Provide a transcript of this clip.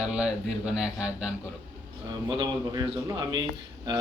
আল্লাহ দীর্ঘ নেক হায়াত দান করুক। মতামত প্রকাশের জন্য আমি।